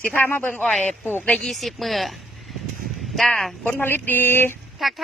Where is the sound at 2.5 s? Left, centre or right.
Centre.